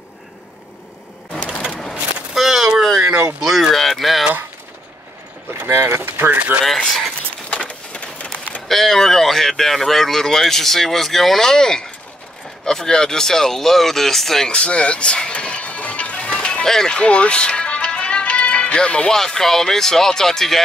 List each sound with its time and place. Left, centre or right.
2.3 s a sound: centre
3.4 s speech: centre
5.5 s speech: right
6.6 s speech: centre
7.5 s a sound: left
8.6 s speech: centre
14.5 s music: left
16.6 s speech: centre
16.9 s music: left
19.0 s speech: centre